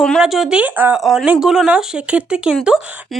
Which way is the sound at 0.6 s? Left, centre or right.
Right.